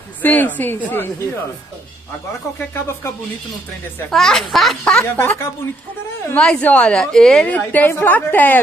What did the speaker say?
Sim. Aqui, ó. Agora qualquer caba fica bonito num trem desse aqui, ia vai ficar bonito quando era antes. Mas olha, ele tem plateia.